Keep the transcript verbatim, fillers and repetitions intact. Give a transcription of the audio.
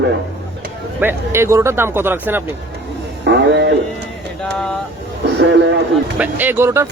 ভাই, এই গরুটার দাম কত রাখছেন আপনি? ভাই, এই গরুটার।